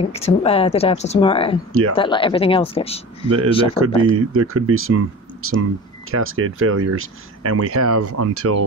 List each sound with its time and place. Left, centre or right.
0.1 s speech: centre
1.7 s speech: right
2.0 s speech: centre
3.8 s speech: right